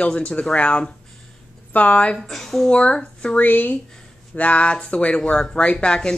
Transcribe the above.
Heels into the ground. 5, 4, 3. That's the way to work. Right back into